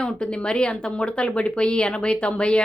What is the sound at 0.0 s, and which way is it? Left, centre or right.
Speech, left.